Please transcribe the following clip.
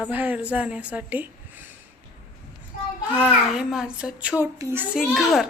बाहेर जाण्यासाठी. हा आहे माझं छोटीसे घर.